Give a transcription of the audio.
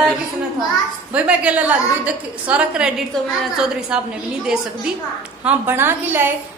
किसने था भाई, मैं अकेला लग रही। देख, सारा क्रेडिट तो मैं चौधरी साहब ने भी नहीं दे सकती। हाँ, बना के लाए।